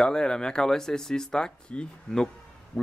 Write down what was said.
Galera, minha Caloi C6 está aqui no